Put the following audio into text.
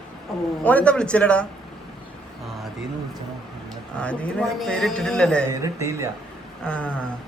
ഓനെന്താ വിളിച്ചല്ലടാ? ആദ്യം പേരിട്ടിട്ടില്ലല്ലേ? പേരിട്ടില്ല. ആ.